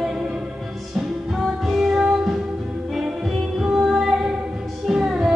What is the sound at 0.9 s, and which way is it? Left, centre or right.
Music, centre.